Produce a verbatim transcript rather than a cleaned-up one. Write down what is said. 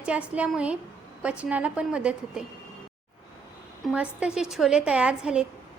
असल्यामुळे पचनाला पण मदत होते. मस्त असे छोले तयार झालेत.